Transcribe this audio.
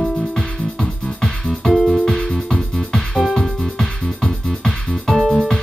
(no speech)